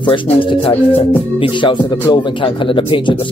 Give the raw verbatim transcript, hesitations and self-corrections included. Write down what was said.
Fresh rules to tag. Big shouts to the clothing can, colour the page of the.